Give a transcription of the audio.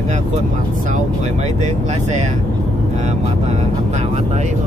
Khuôn mặt sau mười mấy tiếng lái xe, mặt anh nào anh ấy.